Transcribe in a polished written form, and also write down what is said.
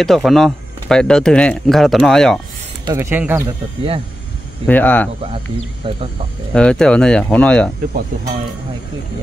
Tôi khó nó phải đầu tư này, ngay là tao nói rồi. Tôi cái trên căn được tí. Bây à. Có tí phải tao. Ờ, thế này à, họ nói à. Tôi bỏ từ hai.